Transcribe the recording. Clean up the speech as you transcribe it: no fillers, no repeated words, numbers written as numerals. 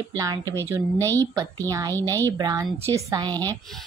Plant में जो नई पत्तियां आई, नई ब्रांचेस आए हैं।